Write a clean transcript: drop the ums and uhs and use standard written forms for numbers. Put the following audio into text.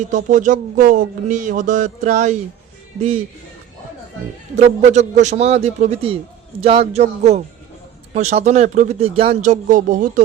তপযজ্ঞ, অগ্নি হদয়ত্রাই দি দ্রব্যযজ্ঞ, সমাধি প্রভৃতি যাগযজ্ঞ ও সাধনায় প্রভৃতি জ্ঞানযজ্ঞ বহুত।